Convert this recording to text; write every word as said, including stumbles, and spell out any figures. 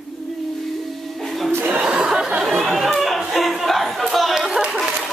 He's back to life!